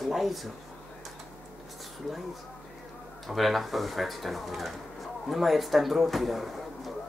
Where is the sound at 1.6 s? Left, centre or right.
Centre.